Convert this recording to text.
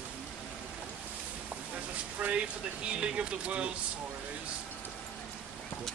Let us pray for the healing of the world's sorrows.